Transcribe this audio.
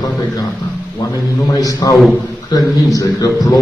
Aproape gata. Oamenii nu mai stau că ninge, că plouă.